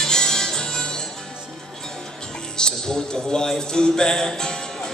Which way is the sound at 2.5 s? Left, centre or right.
Centre.